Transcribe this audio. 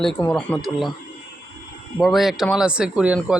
আলাইকুম রহমতুল্লাহ। বড় ভাই, একটা মাল আছে কোরিয়ান।